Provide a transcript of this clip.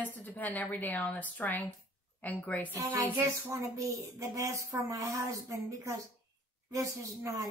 Has to depend every day on the strength and grace of And I Jesus. just want to be the best for my husband because this is not